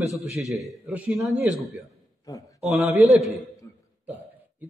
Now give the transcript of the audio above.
Co tu się dzieje. Roślina nie jest głupia. Tak. Ona wie lepiej. Tak. I